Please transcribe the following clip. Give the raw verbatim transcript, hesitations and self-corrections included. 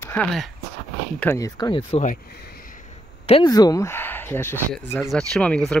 Ale to nie jest koniec, słuchaj. Ten zoom, ja jeszcze się zatrzymam i go zrobię.